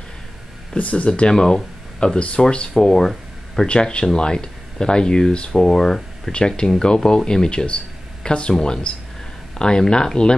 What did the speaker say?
This is a demo of the Source 4 projection light that I use for projecting gobo images, custom ones. I am not limited.